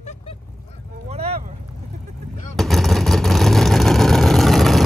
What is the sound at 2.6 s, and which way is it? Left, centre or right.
Vehicle, centre.